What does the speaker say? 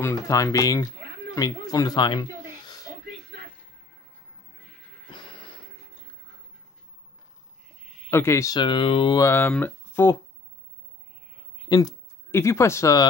From the time being. I mean, from the time. Okay, so, if you press